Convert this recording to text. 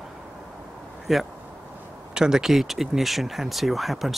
Yeah, turn the key to ignition and see what happens.